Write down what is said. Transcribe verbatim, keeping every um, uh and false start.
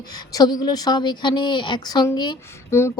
ছবিগুলো সব এখানে একসঙ্গে।